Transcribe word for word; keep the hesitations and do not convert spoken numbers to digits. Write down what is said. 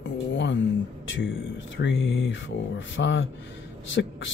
One, two, three, four, five, six.